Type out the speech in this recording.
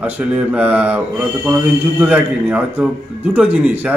আসলে ওরা তো কোনোদিন যুদ্ধ দেখেনি, হয়তো দুটো জিনিস।